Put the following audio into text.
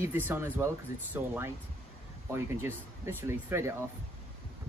Leave this on as well because it's so light, or you can just literally thread it off.